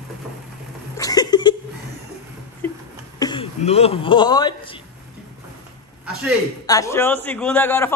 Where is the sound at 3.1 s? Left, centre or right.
Centre.